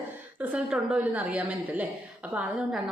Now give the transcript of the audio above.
Result ഉണ്ടോ ഇല്ലെന്ന് അറിയാൻ വേണ്ടിയിട്ടല്ലേ. അപ്പോൾ അതുകൊണ്ടാണ്.